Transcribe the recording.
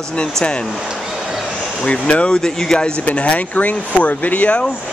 2010. We know that you guys have been hankering for a video.